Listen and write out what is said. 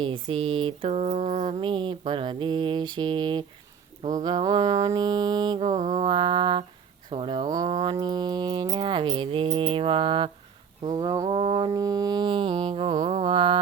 परदेशी तो मी परदेशी, उगवोनी गोवा सोडवोनी न्यावे देवा, उगवोनी गोवा.